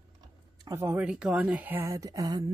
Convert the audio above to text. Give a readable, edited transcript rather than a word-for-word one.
I've already gone ahead and